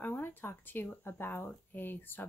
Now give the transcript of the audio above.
I want to talk to you about a